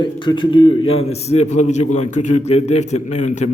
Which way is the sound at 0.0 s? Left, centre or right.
Centre.